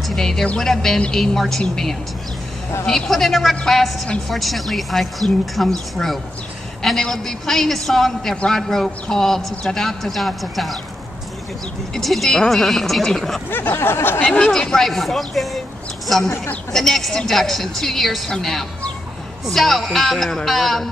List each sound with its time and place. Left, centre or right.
0.0 s a sound: centre
0.6 s a woman's voice: centre
3.1 s a woman's voice: centre
11.9 s a woman's voice: centre
13.5 s a sound: left
14.4 s a woman's voice: centre